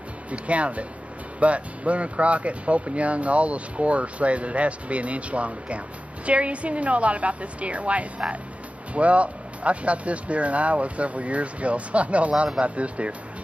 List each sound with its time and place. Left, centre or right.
0.3 s speech: right